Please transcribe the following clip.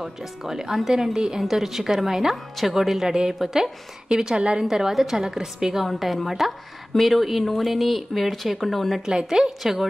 చేసుకోవాలి. అంతేనండి, ఎంతో రుచికరమైన చెగోడీలు రెడీ అయిపోతాయి. ఇవి చల్లారిన తర్వాత చాలా క్రిస్పీగా ఉంటాయన్నమాట. మీరు ఈ నూనెని వేడి చేయకుండా ఉన్నట్లయితే చెగోడీ.